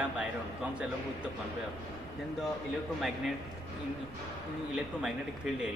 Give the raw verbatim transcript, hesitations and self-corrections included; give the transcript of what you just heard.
Iron comes along with the conveyor. Then the electromagnet in, in electromagnetic field area.